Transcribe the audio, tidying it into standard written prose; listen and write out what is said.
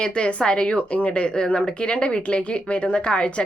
സരയു ഇങ്ങോട്ട് നമ്മുടെ കിരണിന്റെ വീട്ടിലേക്ക് വരുന്ന കാഴ്ച.